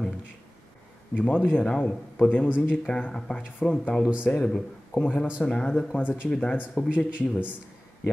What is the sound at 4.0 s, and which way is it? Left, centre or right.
Speech, centre.